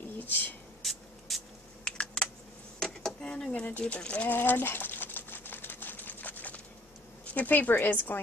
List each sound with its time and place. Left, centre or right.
0.2 s speech: left
0.8 s spray: centre
1.3 s a sound: centre
1.9 s computer keyboard: centre
2.8 s drawer open or close: centre
3.6 s pigeon: left
7.3 s a woman's voice: left